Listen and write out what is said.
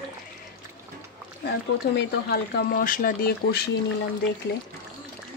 আর প্রথমে তো হালকা মশলা দিয়ে কষিয়ে নিলাম দেখলে।